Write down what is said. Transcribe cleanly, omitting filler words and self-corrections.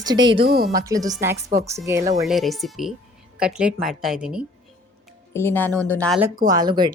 Next day ಇದು ಮಕ್ಕಳದು snacks ಬಾಕ್ಸ್ಗೆ ಎಲ್ಲ ಒಳ್ಳೆ ರೆಸಿಪಿ ಕಟ್ಲೆಟ್ ಮಾಡ್ತಾಯಿದ್ದೀನಿ. ಇಲ್ಲಿ ನಾನು ಒಂದು 4 ಆಲೂಗಡ್ಡೆ.